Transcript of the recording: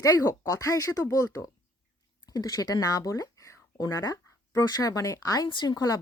যাই হোক, কথা এসে তো বলতো, কিন্তু সেটা না বলে ওনারা মানে আইন শৃঙ্খলা।